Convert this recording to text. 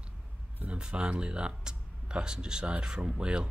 And then finally that passenger side front wheel.